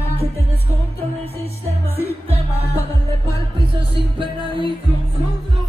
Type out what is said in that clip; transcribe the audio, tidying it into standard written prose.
Que te descontrol el sistema. Sistema. Pa' darle pa'l piso sin pena y.